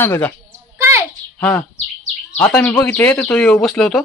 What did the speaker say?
मागं जा. काय? हा, आता मी बघितलं, येते तो येऊ बसलो होतो.